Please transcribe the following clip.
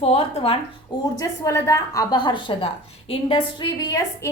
Fourth one, ഊർജ്ജസ്വലത അപഹർഷത, industry vs.